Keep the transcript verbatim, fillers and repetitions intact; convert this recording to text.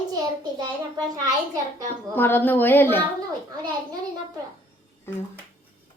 ചേർത്തില്ല, അതിനപ്പം കായം ചേർക്കാൻ പോകും. മറന്നുപോയല്ലേ? മറന്നുപോയി. അവരരിഞ്ഞോണ്ടിരുന്നപ്പോഴാ. ആ.